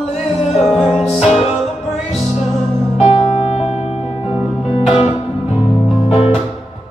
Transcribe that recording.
Living celebration.